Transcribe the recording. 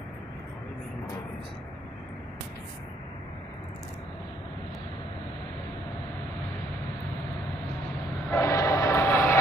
Probably made a noise.